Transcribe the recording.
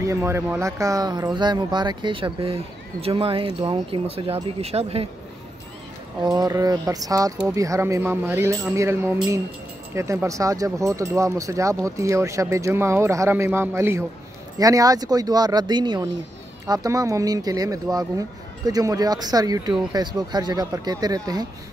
ये मोरे मौला का रोज़ा मुबारक है, शब जुमा है, दुआओं की मुस्तजाबी की शब है। और बरसात वो भी हरम इमाम अमीर अल मोमिनीन कहते हैं बरसात जब हो तो दुआ मुस्तजाब होती है, और शब जुमा हो और हरम इमाम अली हो, यानी आज कोई दुआ रद्द ही नहीं होनी है। आप तमाम मोमिनीन के लिए मैं दुआ हूँ कि जो मुझे अक्सर यूट्यूब, फेसबुक हर जगह पर कहते रहते हैं।